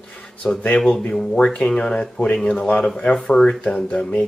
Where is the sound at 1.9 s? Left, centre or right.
Left.